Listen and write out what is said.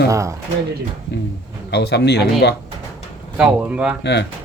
แม่นอีหลี เอาซ้ำนี่แหละแม่นบ่ เก้าแม่นบ่ เออ